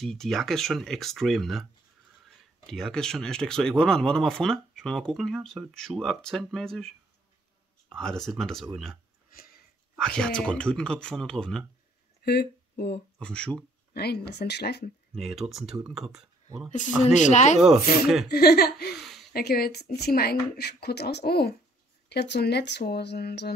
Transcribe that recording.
Die Jacke ist schon extrem, ne? Die Jacke ist schon echt extrem. Warte mal, warte mal vorne. Ich will mal gucken hier, so Schuhakzentmäßig. Ah, da sieht man das ohne. Ach, hier hat sogar einen Totenkopf vorne drauf, ne? Hö, wo? Auf dem Schuh? Nein, das sind Schleifen. Nee, dort ist ein Totenkopf, oder? Ach, Das ist ein nee, Schleifen. Okay. Oh, okay. Okay, jetzt zieh mal einen Schuh kurz aus. Oh, die hat so Netzhosen. So.